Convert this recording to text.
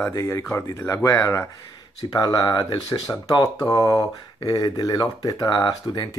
Dei ricordi della guerra, si parla del 68, delle lotte tra studenti.